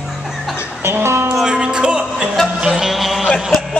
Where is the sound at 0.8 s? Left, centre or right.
Right.